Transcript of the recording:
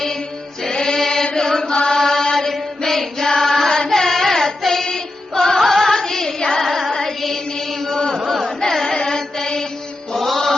சேருமாறு மெஞ்ஞானத்தை போதியாயினி ஊனத்தை.